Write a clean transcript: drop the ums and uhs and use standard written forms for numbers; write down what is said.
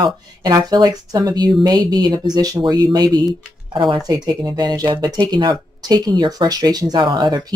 And I feel like some of you may be in a position where you may be, I don't want to say taken advantage of, but taking your frustrations out on other people.